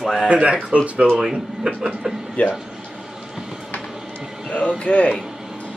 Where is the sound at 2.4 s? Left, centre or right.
Left.